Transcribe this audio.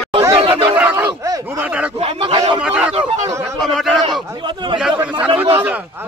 నువ్వు మాట్లాడకు, ఎక్కువ మాట్లాడకు.